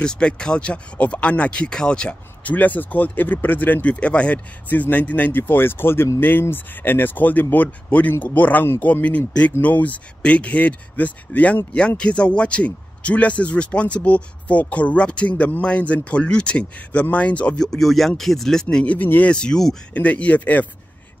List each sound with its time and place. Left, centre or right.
0.0 s speech: centre
17.6 s speech: centre; by 19.3 s left
19.3 s speech: centre
19.9 s speech: centre